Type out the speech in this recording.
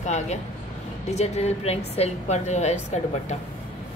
का आ गया digital print silk पर जो है इसका दुपट्टा।